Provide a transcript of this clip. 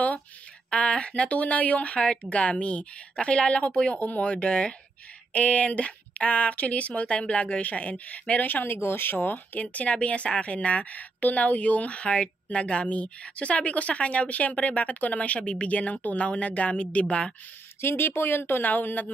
Natunaw yung heart gummy. Kakilala ko po yung umorder and actually small time vlogger siya and meron siyang negosyo. Sinabi niya sa akin na tunaw yung heart na gummy. So sabi ko sa kanya, syempre bakit ko naman siya bibigyan ng tunaw na gummy, 'di ba? So, hindi po yung tunaw na